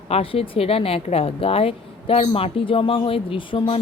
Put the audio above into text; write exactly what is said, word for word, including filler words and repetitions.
আর সে ছেঁড়া ন্যাকড়া, গায়ে তার মাটি জমা হয়ে দৃশ্যমান।